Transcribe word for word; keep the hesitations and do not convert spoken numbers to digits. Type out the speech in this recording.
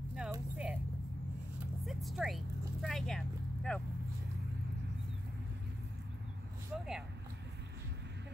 No, sit. Sit straight. Try again. Go. Slow down.